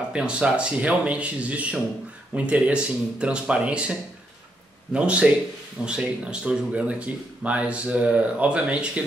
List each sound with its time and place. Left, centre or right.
0.1 s speech: centre
4.9 s speech: centre